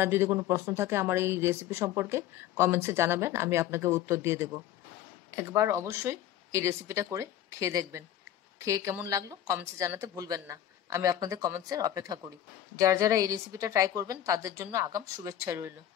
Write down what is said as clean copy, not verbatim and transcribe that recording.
আর যদি কোনো প্রশ্ন থাকে আমার এই রেসিপি সম্পর্কে কমেন্টসে জানাবেন, আমি আপনাকে উত্তর দিয়ে দেব। একবার অবশ্যই এই রেসিপিটা করে খেয়ে দেখবেন। খেয়ে কেমন লাগলো কমেন্টসে জানাতে ভুলবেন না। আমি আপনাদের কমেন্টসের অপেক্ষা করি। যারা যারা এই রেসিপিটা ট্রাই করবেন তাদের জন্য আগাম শুভেচ্ছা রইল।